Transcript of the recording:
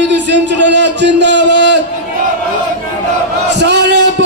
दुष्यंत चौटाला जिंदाबाद। सारे।